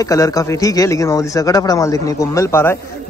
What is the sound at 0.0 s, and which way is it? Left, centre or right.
Speech, centre.